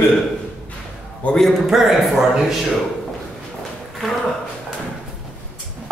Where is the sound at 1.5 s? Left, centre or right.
Centre.